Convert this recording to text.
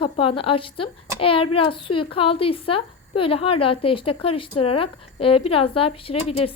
Kapağını açtım. Eğer biraz suyu kaldıysa böyle harlı ateşte karıştırarak biraz daha pişirebilirsiniz.